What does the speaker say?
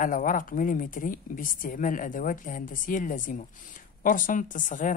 على ورق مليمتري باستعمال الأدوات الهندسية اللازمة. أرسم تصغير.